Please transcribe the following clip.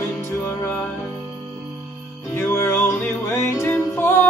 To arrive. You were only waiting for.